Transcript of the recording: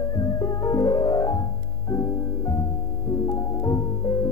(no speech)